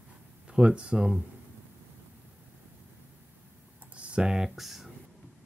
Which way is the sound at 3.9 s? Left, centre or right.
Right.